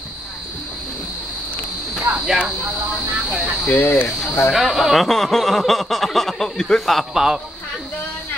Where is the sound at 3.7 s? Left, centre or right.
Left.